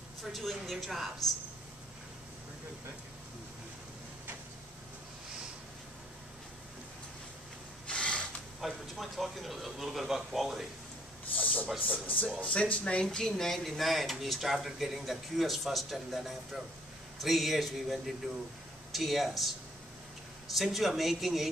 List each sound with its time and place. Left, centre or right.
0.2 s speech: centre
7.8 s a sound: left
8.5 s speech: centre
11.3 s a sound: left
12.4 s speech: left
13.0 s speech: centre
20.5 s speech: centre